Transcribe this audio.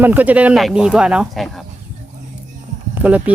มันก็จะได้น้ำหนักดีกว่าเนาะ ใช่ครับ ก็เลยปี